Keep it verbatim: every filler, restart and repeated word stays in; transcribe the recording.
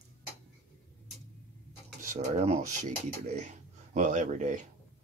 Sorry, I'm all shaky today. Well, every day.